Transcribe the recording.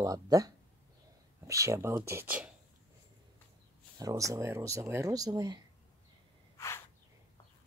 Да? Вообще обалдеть. Розовое, розовое, розовое.